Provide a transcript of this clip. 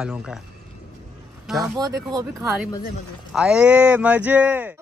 वालों का। हाँ वो देखो, वो भी खा रही मजे मजे। आए मजे।